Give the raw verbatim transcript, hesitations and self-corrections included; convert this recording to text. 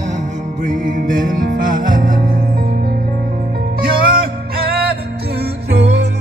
I'm breathing fine. You're out of control.